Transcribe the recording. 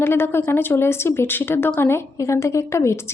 তাহলে দেখো এখানে চলে এসেছি বেডশিটের দোকানে, এখান থেকে একটা বেডশিট।